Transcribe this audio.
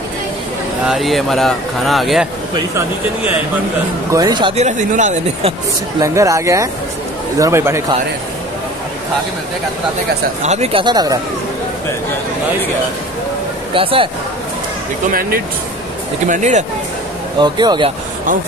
यार ये हमारा खाना आ गया है। भाई शादी के नहीं आए, कोई नहीं, शादी वाला सीन बना देने। लंगर आ गया है, दोनों भाई बैठे खा रहे हैं, अभी खा के मिलते हैं, कैसा बताते हैं कैसा है। हाँ भी कैसा लग रहा है? कैसा है? रिकमेंडेड। रिकमेंडेड है, ओके हो गया। हम।